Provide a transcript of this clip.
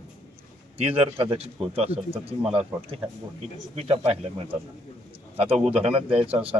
ती जर कदाचित होत असेल तर ती मला असं वाटतं ह्या गोष्टी चुकीच्या पाहायला मिळतात. आता उदाहरणच द्यायचं असं.